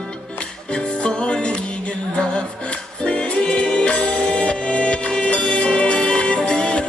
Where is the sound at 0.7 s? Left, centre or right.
Left.